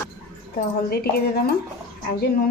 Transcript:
ତ ହଲ୍ଦି ଟିକେ ଦେଇଦେମା, ଆଉ ଯେ ନୁନ୍।